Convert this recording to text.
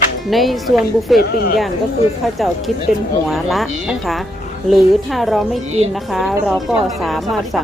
ในส่วนบุฟเฟ่ต์ปิ้งย่างก็คือเขาเจ้าคิดเป็นหัวละนะคะ หรือถ้าเราไม่กินนะคะ เราก็สามารถสั่ง